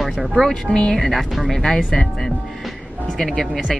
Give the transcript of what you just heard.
Approached me and asked for my license, and he's gonna give me a citation.